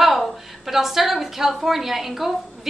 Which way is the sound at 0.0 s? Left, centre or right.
Centre.